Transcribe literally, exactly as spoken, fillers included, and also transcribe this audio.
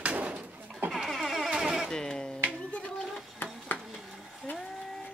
Then,